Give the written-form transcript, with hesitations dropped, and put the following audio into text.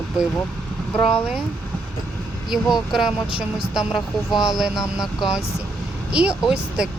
Пиво брали, його окремо чомусь там рахували нам на касі. І ось.